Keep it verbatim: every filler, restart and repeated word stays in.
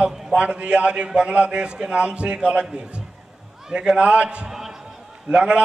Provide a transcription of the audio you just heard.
बांट दिया। आज एक बांग्लादेश के नाम से एक अलग देश, लेकिन आज लंगड़ा।